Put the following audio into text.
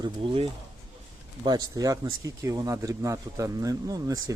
Прибули. Бачите, як наскільки вона дрібна тут, не, ну, не сильно.